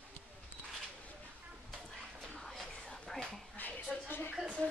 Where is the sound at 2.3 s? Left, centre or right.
Centre.